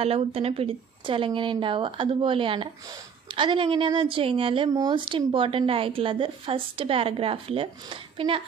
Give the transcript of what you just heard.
തലകുത്തനെ പിടിച്ചാൽ എങ്ങനെ ഉണ്ടാവുക അതുപോലെയാണ്. അതിലെങ്ങനെയാണെന്ന് വെച്ച് കഴിഞ്ഞാൽ മോസ്റ്റ് ഇമ്പോർട്ടന്റ് ആയിട്ടുള്ളത് ഫസ്റ്റ് പാരഗ്രാഫിൽ, പിന്നെ.